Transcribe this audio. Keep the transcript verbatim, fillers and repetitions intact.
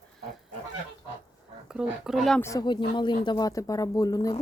Кролям сьогодні малим давати бараболю не буду.